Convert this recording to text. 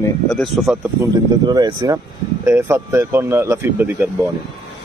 Adesso fatte appunto in vetroresina, fatte con la fibra di carbonio.